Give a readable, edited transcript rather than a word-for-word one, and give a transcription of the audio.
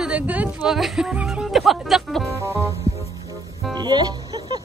To the good part. Tumatakbo. Yeah.